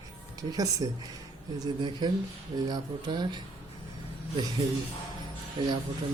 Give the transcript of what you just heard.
ঠিক আছে। এই যে দেখেন এই আপুটা, এই আপুটা।